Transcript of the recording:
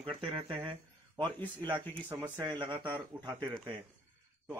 करते रहते हैं और इस इलाके की समस्याएं लगातार उठाते रहते हैं। तो।